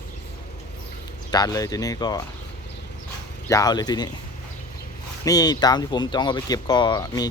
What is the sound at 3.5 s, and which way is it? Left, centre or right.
Speech, centre.